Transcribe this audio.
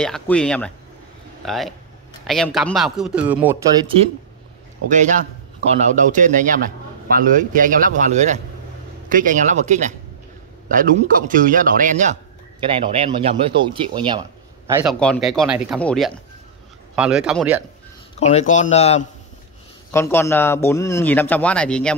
Ắc quy anh em này. Đấy, anh em cắm vào cứ từ 1 cho đến 9. Ok nhá. Còn ở đầu trên này anh em này, hòa lưới thì anh em lắp vào hòa lưới này, kích anh em lắp vào kích này. Đấy, đúng cộng trừ nhá, đỏ đen nhá. Cái này đỏ đen mà nhầm nữa tôi cũng chịu anh em ạ. Đấy, xong còn cái con này thì cắm ổ điện, hòa lưới cắm ổ điện. Còn cái con 4500W này thì anh em.